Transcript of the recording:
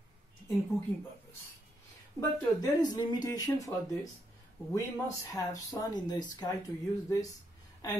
in cooking purpose. But there is limitation for this. We must have sun in the sky to use this. And